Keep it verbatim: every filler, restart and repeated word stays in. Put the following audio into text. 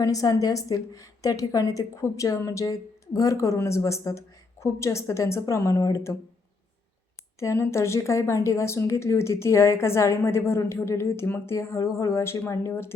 आणि सांधे असतील त्या ठिकाणी ते खूप ज म्हणजे घर करूनच बसतात, खूप जास्त त्यांचं प्रमाण वाढतं. त्यानंतर जी काही भांडी घासून घेतली होती ती एका जाळीमध्ये भरून ठेवलेली होती. मग ती हळूहळू अशी मांडणीवरती.